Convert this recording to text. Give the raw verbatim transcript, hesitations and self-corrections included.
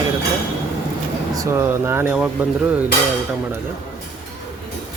ಇರುತ್ತೆ. ಸೊ ನಾನು ಯಾವಾಗ ಬಂದರೂ ಇಲ್ಲೇ ಊಟ ಮಾಡೋದು.